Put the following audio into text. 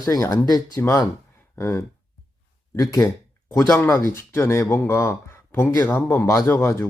발생이 안 됐지만 이렇게 고장나기 직전에 뭔가 번개가 한번 맞아가지고.